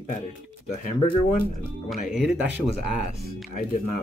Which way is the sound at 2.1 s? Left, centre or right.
Centre.